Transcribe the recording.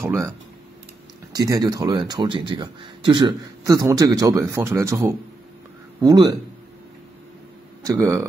讨论，今天就讨论超紧这个，就是自从这个脚本放出来之后，无论这个。